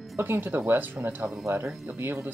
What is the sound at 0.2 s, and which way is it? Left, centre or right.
Speech, right.